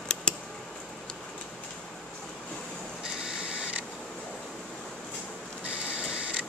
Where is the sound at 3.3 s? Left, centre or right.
Centre.